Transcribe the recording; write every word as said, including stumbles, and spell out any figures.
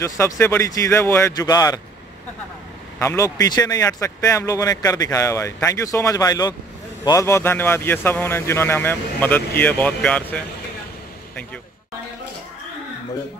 जो सबसे बड़ी चीज़ है वो है जुगाड़। हम लोग पीछे नहीं हट सकते, हम लोगों ने कर दिखाया भाई। Thank you so much भाई लोग, बहुत बहुत धन्यवाद। ये सब उन्होंने जिन्होंने हमें मदद की है बहुत प्यार से, thank you.